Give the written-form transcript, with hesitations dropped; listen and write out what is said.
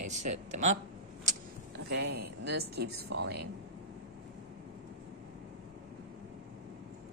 Set them up. Okay, this keeps falling.